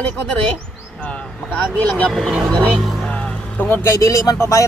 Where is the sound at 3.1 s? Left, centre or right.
Centre.